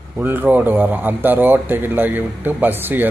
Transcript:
உள் ரோடு வரும். அந்த ரோட்டுக்குள்ள விட்டு பஸ்ஸு.